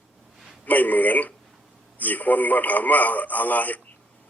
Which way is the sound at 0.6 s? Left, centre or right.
Left.